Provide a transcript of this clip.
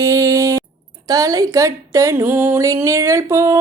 தலை கட்ட நூலின் நிழல்.